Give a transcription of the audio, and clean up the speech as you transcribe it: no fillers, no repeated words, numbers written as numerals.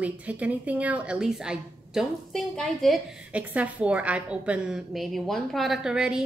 Take anything out. At least I don't think I did, except for I've opened maybe one product already.